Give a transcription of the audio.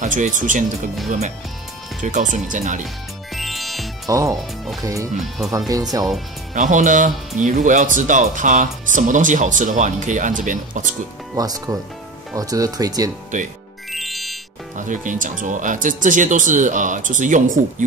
它就会出现这个 Google Map，就会告诉你在哪里。哦，OK，很方便一下哦。然后呢，你如果要知道它什么东西好吃的话，你可以按这边 What's Good。 What's good？哦，就是推荐。对，他就跟你讲说，这些都是就是用户。